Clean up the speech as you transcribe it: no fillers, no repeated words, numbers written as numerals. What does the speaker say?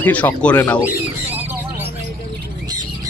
পাখির শখ করে নাও।